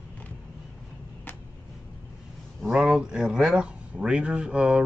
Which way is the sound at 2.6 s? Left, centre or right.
Centre.